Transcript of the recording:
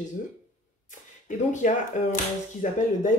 Chez eux. Et donc il y a ce qu'ils appellent le